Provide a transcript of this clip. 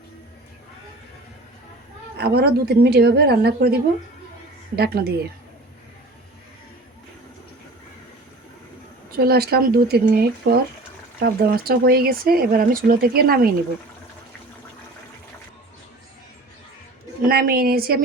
আবারও 2-3 মিনিট এভাবে রান্না করে দিব ঢাকনা দিয়ে। চলে আসলাম 2-3 মিনিট পর, পাবদা মাছটা হয়ে গেছে। এবার আমি চুলা থেকে নামিয়ে নিব। নামিয়ে নিয়েছি আমি।